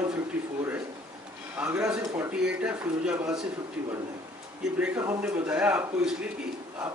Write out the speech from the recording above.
154 है, आगरा से 48 है, फिरोजाबाद से 51 है। ये ब्रेकअप हमने बताया आपको इसलिए कि आप।